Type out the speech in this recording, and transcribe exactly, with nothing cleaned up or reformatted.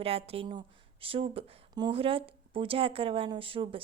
શિવરાત્રિનું શુભ મુહૂર્ત, પૂજા કરવાનું શુભ.